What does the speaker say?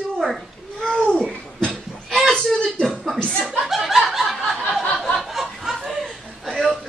Door. No! Answer the door. I open.